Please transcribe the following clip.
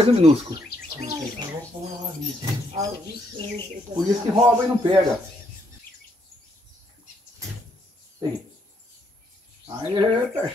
Minúscula. Por isso que rouba e não pega. Peguei. Aí,